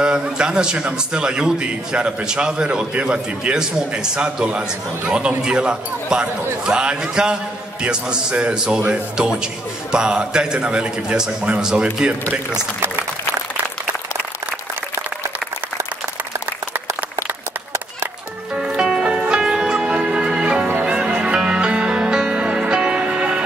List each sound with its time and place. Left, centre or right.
0.0 s a man's voice: centre
18.5 s music: centre